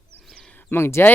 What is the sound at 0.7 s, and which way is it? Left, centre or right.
Speech, left.